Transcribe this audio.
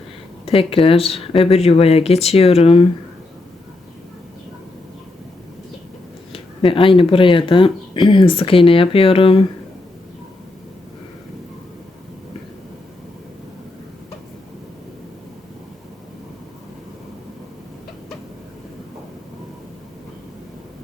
Tekrar öbür yuvaya geçiyorum. Ve aynı buraya da sık iğne yapıyorum.